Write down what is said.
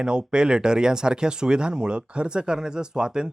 Now, Pay Later यांसारख्या सुविधांमुळं खर्च करण्याचं स्वातंत्र्य.